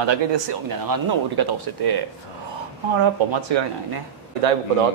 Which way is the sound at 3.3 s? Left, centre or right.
Right.